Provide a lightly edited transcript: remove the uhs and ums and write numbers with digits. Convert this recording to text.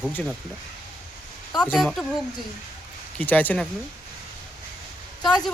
ভুগছেন আপনারা? তাতে একটু ভুগছি। কি চাইছেন আপনারা? চাইছি।